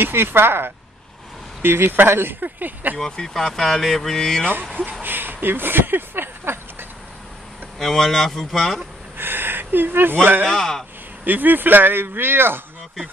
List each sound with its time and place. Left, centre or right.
0.0 s speech: right
2.4 s speech: right
3.0 s speech: centre
5.0 s a sound: right
7.8 s speech: centre
9.1 s speech: right
10.4 s speech: centre
11.2 s speech: right